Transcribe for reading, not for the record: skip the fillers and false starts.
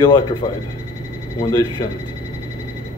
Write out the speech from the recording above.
Electrified when they shunt.